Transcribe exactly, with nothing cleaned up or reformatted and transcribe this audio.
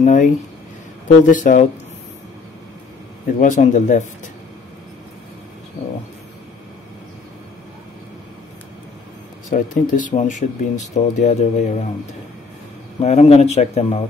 When I pulled this out, it was on the left. So, so I think this one should be installed the other way around. But I'm gonna check them out.